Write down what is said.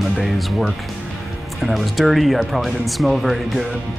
A day's work. And I was dirty, I probably didn't smell very good.